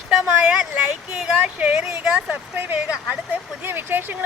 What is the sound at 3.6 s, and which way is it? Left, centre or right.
Speech, right.